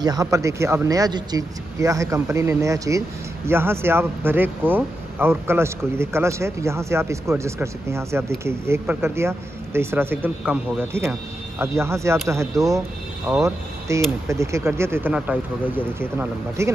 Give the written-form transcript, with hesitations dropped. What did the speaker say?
यहाँ पर देखिए अब नया जो चीज़ किया है कंपनी ने, नया चीज़, यहाँ से आप ब्रेक को और क्लच को, ये देखिए क्लच है तो यहाँ से आप इसको एडजस्ट कर सकते हैं। यहाँ से आप देखिए एक पर कर दिया तो इस तरह से एकदम कम हो गया, ठीक है। अब यहाँ से आप चाहें 2 और 3 पे देखिए कर दिया तो इतना टाइट हो गया, ये देखिए इतना लंबा, ठीक है।